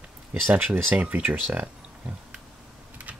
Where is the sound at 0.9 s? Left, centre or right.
Centre.